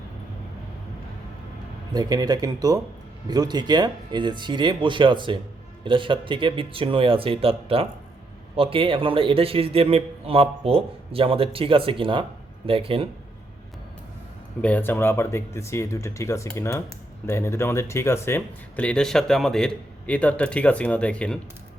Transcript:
দেখেন এটা কিন্তু ভিতর থেকে এই যে ছিঁড়ে বসে আছে, এটার সাথে থেকে বিচ্ছিন্ন হয়ে আছে এই তারটা। ওকে, এখন আমরা এটা সিরিজ দিয়ে মাপবো যে আমাদের ঠিক আছে কিনা। দেখেন ব্যাচ, আমরা আবার দেখতেছি এই দুইটা ঠিক আছে কিনা। দেখেন এই দুটো আমাদের ঠিক আছে। তাহলে এটার সাথে আমাদের এই তারটা ঠিক আছে কিনা দেখেন।